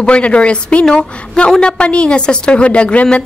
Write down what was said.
Gobernador Espino nga una pa ni nga sisterhood agreement.